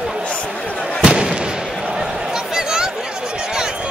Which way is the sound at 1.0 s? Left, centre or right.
Centre.